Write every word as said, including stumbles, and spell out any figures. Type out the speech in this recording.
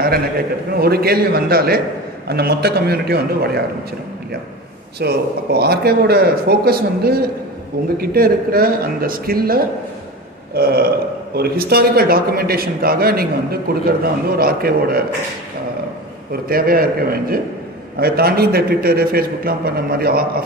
யார் என்ன கேட்கறதுக்குன்னு ஒரு கேள்வி வந்தாலே அந்த மொத்த கம்யூனிட்டியும் வந்து உடைய ஆரம்பிச்சிடும் இல்லையா? ஸோ அப்போது ஆர்கைவோட ஃபோக்கஸ் வந்து உங்ககிட்ட இருக்கிற அந்த ஸ்கில்லை ஒரு ஹிஸ்டாரிக்கல் டாக்குமெண்டேஷனுக்காக நீங்கள் வந்து கொடுக்கறது தான் வந்து ஒரு ஆர்கைவோட ஒரு தேவையாக இருக்க வேண்டிய. அதை தாண்டி இந்த ட்விட்டரு, ஃபேஸ்புக்லாம் பண்ண மாதிரி.